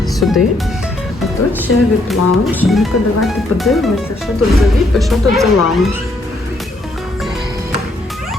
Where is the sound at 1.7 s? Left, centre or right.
Left.